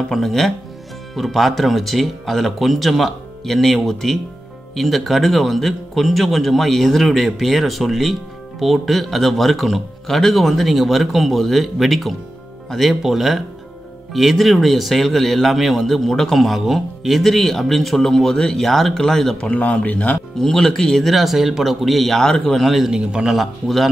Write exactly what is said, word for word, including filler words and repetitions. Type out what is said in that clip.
பண்ணுங்க, ஒரு பாத்திரம் வச்சு அதில் கொஞ்சமாக எண்ணெயை ஊற்றி இந்த கடுகை வந்து கொஞ்சம் கொஞ்சமாக எதிரியுடைய பேரை சொல்லி போட்டு அதை வறுக்கணும். கடுகை வந்து நீங்கள் வறுக்கும்போது வெடிக்கும். அதே போல் எதிரியுடைய செயல்கள் எல்லாமே வந்து முடக்கமாகும். எதிரி அப்படின்னு சொல்லும்போது யாருக்கெல்லாம் இதை பண்ணலாம் அப்படின்னா, உங்களுக்கு எதிராக செயல்படக்கூடிய யாருக்கு வேணாலும் இதை நீங்கள் பண்ணலாம். உதாரண.